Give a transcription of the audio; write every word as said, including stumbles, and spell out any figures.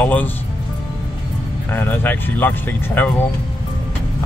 And it's actually luxury travel.